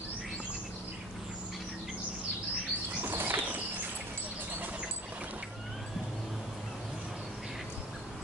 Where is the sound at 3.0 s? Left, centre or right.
Right.